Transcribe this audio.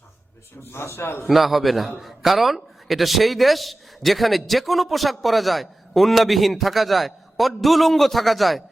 না, হবে না। কারণ এটা সেই দেশ যেখানে যে কোনো পোশাক পরা যায়, ওড়নাবিহীন থাকা যায়, অর্ধুলঙ্গ থাকা যায়।